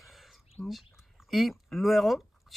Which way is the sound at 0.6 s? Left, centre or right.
Centre.